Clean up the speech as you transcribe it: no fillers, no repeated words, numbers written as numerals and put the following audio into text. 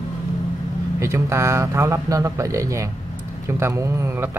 Thì chúng ta tháo lắp nó rất là dễ dàng. Chúng ta muốn lắp đặt.